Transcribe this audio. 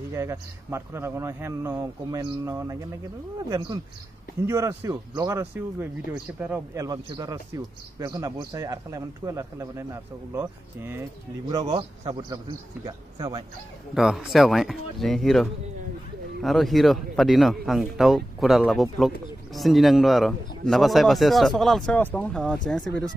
Higa mat khona kono hen no comment no nagin nagin gan khun Hindi ora siu, vlogger siu, video chapter album chapter siu. Gan khun nabo sai arkhala man 12 arkhala man narso lo, jing liburao go support na butun siga. Sabai. Do, sabai. Jing hero. Aro hero padi no, ang tao kudal labo vlog sinjinang do aro. Naba sai pase. Sokalal se dong, jing se video.